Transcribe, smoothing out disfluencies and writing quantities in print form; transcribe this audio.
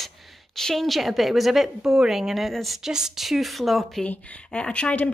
Change it a bit. It was a bit boring and it's just too floppy. I tried.